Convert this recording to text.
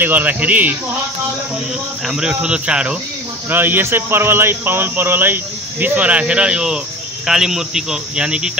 गर्दाखेरि हाम्रो यो ठुलो चाड हो र यसै पर्वलाई, पावन पर्वलाई बिचमा राखेर यो काली मूर्तिको यानि कि।